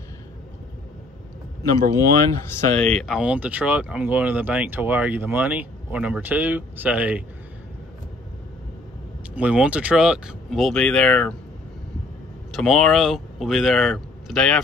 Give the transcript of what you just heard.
Number one, say, I want the truck. I'm going to the bank to wire you the money. Or number two, say, we want the truck. We'll be there tomorrow. We'll be there the day after.